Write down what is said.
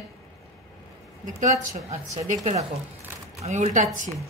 দেখতে পাচ্ছ? আচ্ছা দেখতে থাকো, আমি উল্টাচ্ছি।